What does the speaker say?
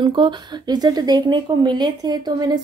उनको रिजल्ट देखने को मिले थे। तो मैंने।